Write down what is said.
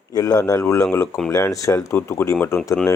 எல்லா நல் உள்ளங்களுக்கும் லேண்ட் சேல் தூத்துக்குடி மற்றும் திருநெல்வேலி.